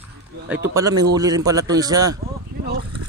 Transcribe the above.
Ay, ito pala, may huli rin pala itong isa.